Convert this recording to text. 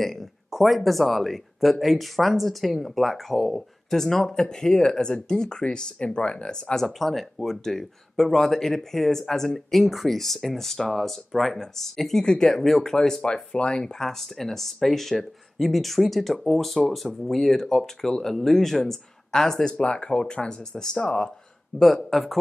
Quite bizarrely, that a transiting black hole does not appear as a decrease in brightness as a planet would do, but rather it appears as an increase in the star's brightness. If you could get real close by flying past in a spaceship, you'd be treated to all sorts of weird optical illusions as this black hole transits the star. But of